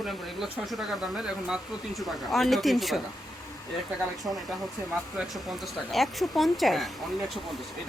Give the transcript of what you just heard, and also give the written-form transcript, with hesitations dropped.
এগুলো 600 টাকার দামের, এখন মাত্র 300 টাকা। Only 300। এই একটা কালেকশন, এটা হচ্ছে মাত্র 150 টাকা। 150। হ্যাঁ, অনলি 150। এটা।